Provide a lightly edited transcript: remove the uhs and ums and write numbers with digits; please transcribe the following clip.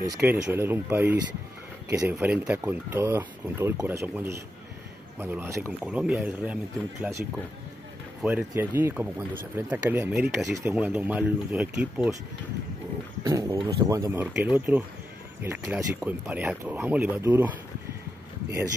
Es que Venezuela es un país que se enfrenta con todo el corazón cuando lo hace con Colombia. Es realmente un clásico fuerte allí, como cuando se enfrenta a Cali América, si estén jugando mal los dos equipos, o uno está jugando mejor que el otro, el clásico empareja todo. Vamos, le va duro. Ejercicio.